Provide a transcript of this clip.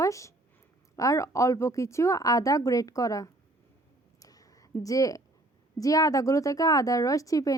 আর অল্প কিছু আদা গ্রেট করা। যে যে আদাগুলো থেকে আদার রস চিপে।